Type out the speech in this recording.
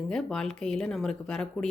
வாழ்க்கையில் நம்மளுக்கு வரக்கூடிய.